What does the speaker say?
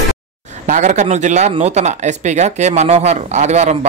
నాగర్ కర్నూలు జిల్లా నూతన ఎస్పీగా కె మనోహర్ ఆదివారం.